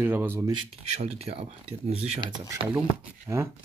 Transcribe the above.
Aber so nicht. Die schaltet hier ab. Die hat eine Sicherheitsabschaltung. Ja.